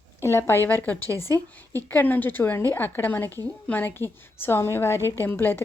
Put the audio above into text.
ఇలా పై వరకు వచ్చేసి ఇక్కడ నుంచి చూడండి, అక్కడ మనకి స్వామివారి టెంపుల్ అయితే.